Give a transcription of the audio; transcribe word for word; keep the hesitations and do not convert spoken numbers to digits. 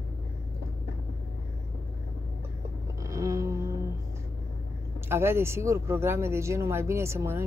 Mm, avea desigur programe de genul mai bine să mănânci.